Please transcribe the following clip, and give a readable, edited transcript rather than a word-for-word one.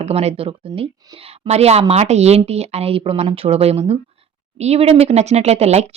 అనేది దొరుకుతుంది. మరి ఆ మాట ఏంటి అనేది ఇప్పుడు మనం చూడబోయే ముందు ఈ వీడియో మీకు నచ్చినట్లయితే లైక్.